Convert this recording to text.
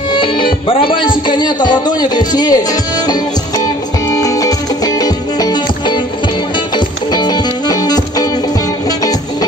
Барабанщика нет, а ладони-то есть.